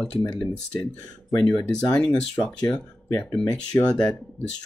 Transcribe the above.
Ultimate limit state. When you are designing a structure, we have to make sure that the